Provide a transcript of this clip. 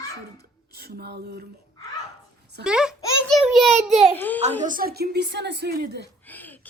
Şurada, şunu alıyorum. Yedi. Arkadaşlar, kim bir sene söyledi?